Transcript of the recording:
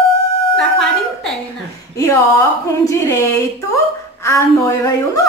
Da quarentena. E ó, com direito a noiva e o noivo.